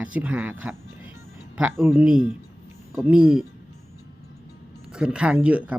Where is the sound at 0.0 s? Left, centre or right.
Centre.